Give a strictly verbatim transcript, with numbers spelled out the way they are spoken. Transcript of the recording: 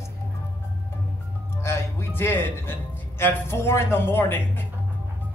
Uh, we did at four in the morning.